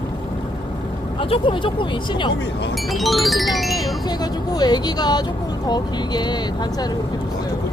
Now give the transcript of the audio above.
아, 쪼꼬미 신형. 쪼꼬미, 아, 쪼꼬미 신형에 이렇게 해가지고 애기가 조금 더 길게 단차를 그렇게 줬어요.